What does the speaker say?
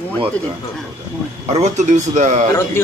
30, 60 ದಿವಸದ.